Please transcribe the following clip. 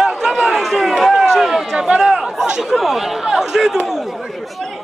Comment? Hors-jeu.